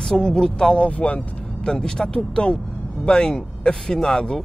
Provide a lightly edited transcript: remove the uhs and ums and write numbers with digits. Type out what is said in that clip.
Brutal ao volante. Portanto, isto está tudo tão bem afinado.